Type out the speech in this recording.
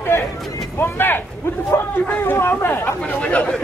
Where I'm at? What the fuck you mean where I'm at? I'm gonna wake up.